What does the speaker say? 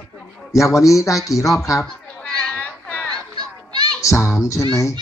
อย่างวันนี้ได้กี่รอบครับ3ใช่ไหม?